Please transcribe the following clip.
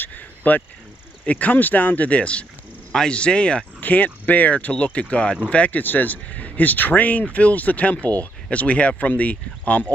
But it comes down to this. Isaiah can't bear to look at God. In fact, it says his train fills the temple, as we have from the